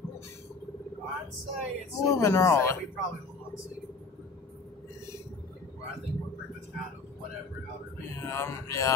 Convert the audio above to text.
I'd say it's We've been rolling. We probably will not see. I think we're pretty much out of whatever outer. Yeah.